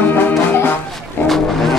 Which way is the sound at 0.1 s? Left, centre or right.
Left.